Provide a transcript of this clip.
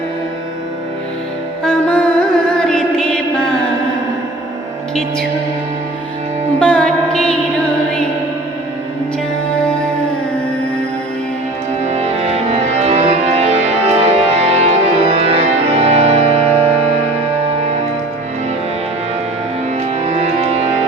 আমার দেবার কিছু বাকি রয়ে যায়।